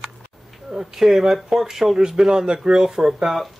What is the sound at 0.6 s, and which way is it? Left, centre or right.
Speech, centre.